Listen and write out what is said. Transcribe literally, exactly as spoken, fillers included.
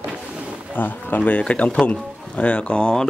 À, còn về cách đóng thùng, đây là có.